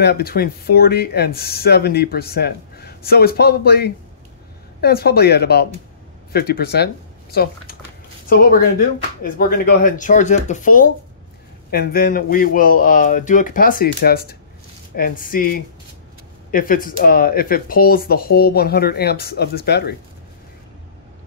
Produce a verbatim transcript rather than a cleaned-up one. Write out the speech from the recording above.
At between forty and seventy percent. So it's probably, it's probably at about fifty percent. So, so what we're gonna do is we're gonna go ahead and charge it up to full, and then we will uh, do a capacity test and see if it's uh, if it pulls the whole one hundred amps of this battery.